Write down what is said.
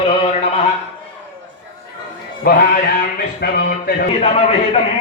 నమః. గుహాయాం విష్ణుమూర్తిహితమవిహితం.